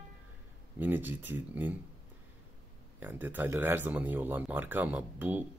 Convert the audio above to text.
Mini GT'nin yani detayları her zaman iyi olan marka ama bu